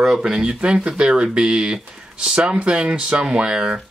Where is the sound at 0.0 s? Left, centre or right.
Centre.